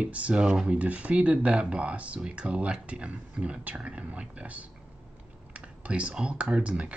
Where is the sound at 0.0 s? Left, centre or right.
Right.